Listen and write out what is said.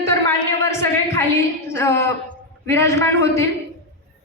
तर मान्यवर सगळे खाली विराजमान होतील.